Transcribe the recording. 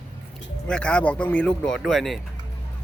แม่ค้าบอกต้องมีลูกโดดด้วยนี่